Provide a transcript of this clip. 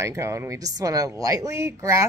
Pinecone. We just want to lightly grasp.